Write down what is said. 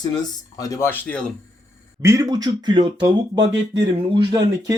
Hadi başlayalım. 1,5 kilo tavuk bagetlerimin uçlarını